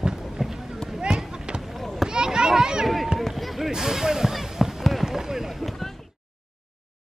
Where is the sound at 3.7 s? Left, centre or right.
Centre.